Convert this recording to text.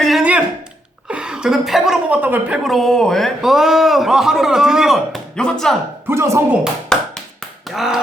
매니저님! 저는 팩으로 뽑았다고요, 팩으로. 예? 와, 하루라 드디어 6장 도전 성공. 야.